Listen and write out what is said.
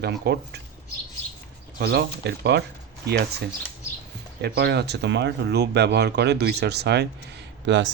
Code হলো। এরপর কি আছে? এরপরে হচ্ছে তোমার লুপ ব্যবহার করে 2 4 6 প্লাস।